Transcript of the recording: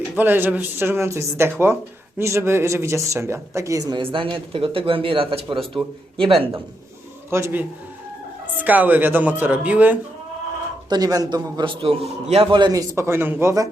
Wolę, żeby szczerze mówiąc coś zdechło, niż żeby żywić jastrzębia. Takie jest moje zdanie, dlatego te gołębie latać po prostu nie będą. Choćby skały wiadomo co robiły, to nie będą po prostu. Ja wolę mieć spokojną głowę.